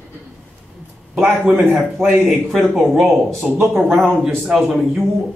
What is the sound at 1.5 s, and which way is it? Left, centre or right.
A man's voice, centre.